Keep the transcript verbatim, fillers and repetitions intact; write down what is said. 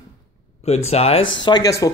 Good size. So I guess we'll